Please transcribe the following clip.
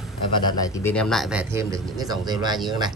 Và đợt này thì bên em lại về thêm được những cái dòng dây loa như thế này.